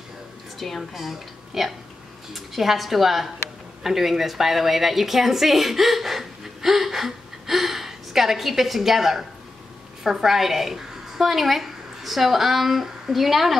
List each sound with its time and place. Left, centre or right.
0.6 s speech: centre
0.9 s a woman's voice: centre